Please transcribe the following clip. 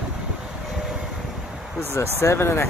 This is a 7.5